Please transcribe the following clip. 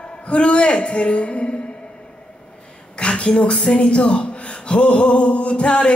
震えてる。ガキのくせにと頬を打たれ。